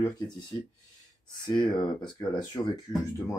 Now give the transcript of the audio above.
Qui est ici, c'est parce qu'elle a survécu justement.